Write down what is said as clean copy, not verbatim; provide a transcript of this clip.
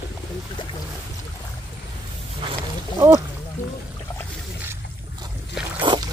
Ô.